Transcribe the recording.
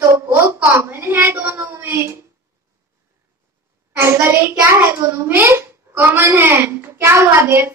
तो वो कॉमन है दोनों में। एंगल ए क्या है दोनों में? कॉमन है। तो क्या हुआ?